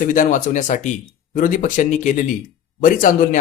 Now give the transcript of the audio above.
संविधान वाचवण्यासाठी विरोधी पक्षांनी केलेली बरीच आंदोलने.